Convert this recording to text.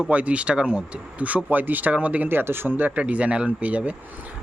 235 টাকার মধ্যে, 235 টাকার মধ্যে কিন্তু এত সুন্দর একটা ডিজাইন অ্যালন পেয়ে যাবে।